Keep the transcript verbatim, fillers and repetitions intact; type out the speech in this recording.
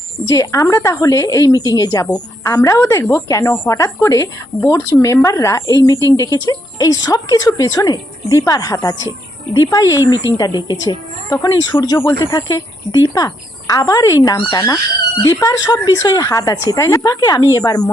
যে আমরা তাহলে এই মিটিংয়ে যাব, আমরাও দেখব কেন হঠাৎ করে বোর্ড মেম্বাররা এই মিটিং ডেকেছে। এই সব কিছু পেছনে দীপার হাত আছে, দীপাই এই মিটিংটা ডেকেছে। তখন এই সূর্য বলতে থাকে, দীপা আবার এই নামটা না, দীপার সব বিষয়ে হাত আছে তাই না? দীপাকে আমি এবার।